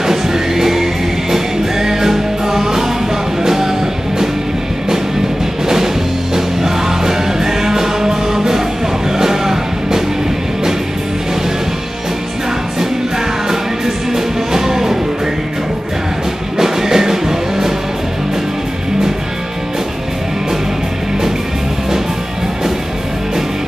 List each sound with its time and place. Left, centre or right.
0.0 s music: centre
6.3 s music: centre
13.5 s music: centre
16.5 s music: centre